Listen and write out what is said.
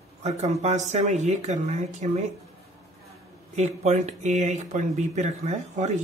और कंपास से हमें ये करना है कि हमें एक पॉइंट ए या एक पॉइंट बी पे रखना है और।